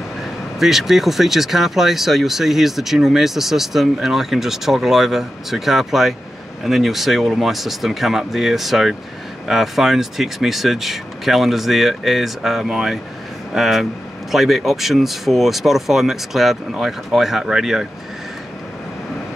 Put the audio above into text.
Vehicle features CarPlay, so you'll see here's the general Mazda system, and I can just toggle over to CarPlay, and then you'll see all of my system come up there. So phones, text message, calendars there, as are my playback options for Spotify, Mixcloud and iHeartRadio.